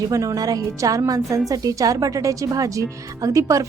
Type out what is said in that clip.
बनवणार आहे. 4 माणसांसाठी 4 बटाट्याची भाजी अगदी परफेक्ट.